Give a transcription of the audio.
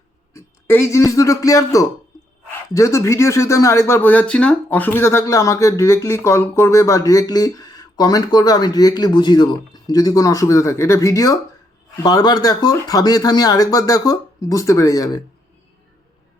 এই জিনিস দুটো ক্লিয়ার তো? যেহেতু ভিডিও, সেহেতু আমি আরেকবার বোঝাচ্ছি না। অসুবিধা থাকলে আমাকে ডিরেক্টলি কল করবে বা ডিরেক্টলি কমেন্ট করবে, আমি ডিরেক্টলি বুঝিয়ে দেবো যদি কোনো অসুবিধা থাকে। এটা ভিডিও বারবার দেখো, থামিয়ে থামিয়ে আরেকবার দেখো, বুঝতে পেরে যাবে।